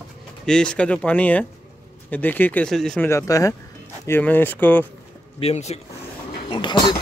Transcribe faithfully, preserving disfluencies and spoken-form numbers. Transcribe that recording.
ये इसका जो पानी है ये देखिए कैसे इसमें जाता है। ये मैं इसको B M C उठा देता।